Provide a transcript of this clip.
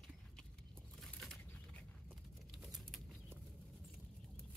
(no speech)